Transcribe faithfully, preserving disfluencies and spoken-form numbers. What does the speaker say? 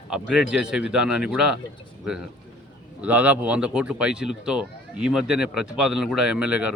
Upgrade చేసే విధానాన్ని కూడా దాదాపు వంద కోట్లు పైచిలుకుతో ఈ మధ్యనే ప్రతిపాదనలు కూడా ఎమ్మెల్యే గారు.